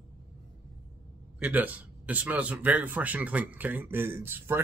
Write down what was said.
It does. It smells very fresh and clean, okay? It's fresh.